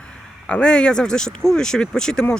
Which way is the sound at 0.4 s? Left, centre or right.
Centre.